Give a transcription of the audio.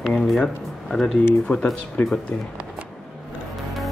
Ingin lihat, ada di footage berikut ini.